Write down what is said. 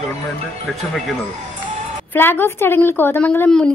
Government ലക്ഷ്യം വെക്കുന്നത്. Flag off ചടങ്ങിൽ കോതമംഗലം.